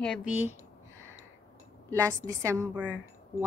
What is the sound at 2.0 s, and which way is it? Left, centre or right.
A woman's voice, centre.